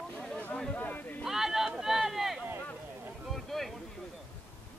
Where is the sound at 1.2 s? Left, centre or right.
Centre.